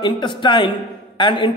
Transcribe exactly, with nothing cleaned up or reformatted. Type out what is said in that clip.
Intestine and.